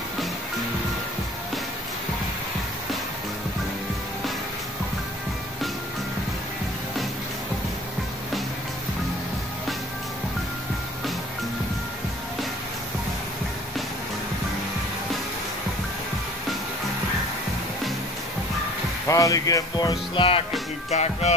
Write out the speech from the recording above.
Probably get more slack if we back up.